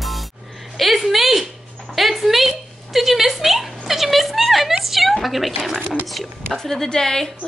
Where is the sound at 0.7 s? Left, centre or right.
Centre.